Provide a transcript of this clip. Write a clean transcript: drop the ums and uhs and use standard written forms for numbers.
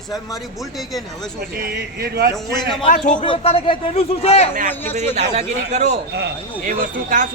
સાહેબ, મારી ભૂલ થઈ ગઈ ને, હવે શું છે? એ જ વાત છે ને. હું એના માટે આ છોકરી અત્યારે કે તેનું શું છે? તમે આટલી બધી દાદાગીરી કરો એ વસ્તુ કાં?